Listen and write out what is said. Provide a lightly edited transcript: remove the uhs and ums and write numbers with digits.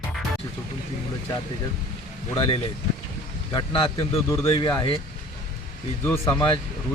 सुटून ती मुलं चार त्याच्यात बुडालेले आहेत. घटना अत्यंत दुर्दैवी आहे की जो समाज.